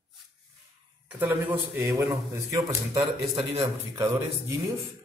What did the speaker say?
¿Qué tal, amigos? Bueno, les quiero presentar esta línea de amplificadores Genius.